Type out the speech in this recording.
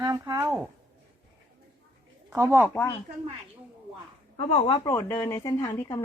ห้ามเข้า เขาบอกว่า มีเครื่องหมายอยู่อ่ะ เขาบอกว่าโปรดเดินในเส้นทางที่กำหนด